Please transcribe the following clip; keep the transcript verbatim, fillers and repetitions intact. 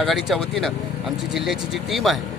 आघाडीच्या वतीनं आमची जिल्ह्याची जी टीम आहे.